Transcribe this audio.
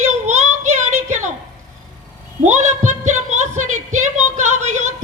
ஓங்கி அடிக்கணும். மூலப்பத்திர மோசடி திமுகவையும்.